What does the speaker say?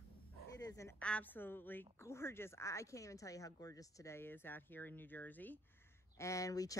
It is an absolutely gorgeous, I can't even tell you how gorgeous today is out here in New Jersey. And we